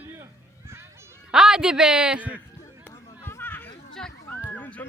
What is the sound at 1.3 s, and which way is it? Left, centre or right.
A man's voice, centre.